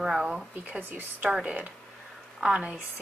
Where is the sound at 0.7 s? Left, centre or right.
Right.